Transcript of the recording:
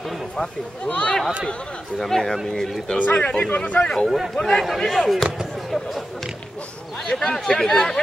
Turmo fácil, turmo fácil. Mira a mi Little Onion Power. Sí. Sí que.